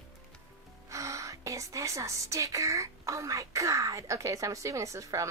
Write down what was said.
Is this a sticker? Oh my god. Okay, so I'm assuming this is from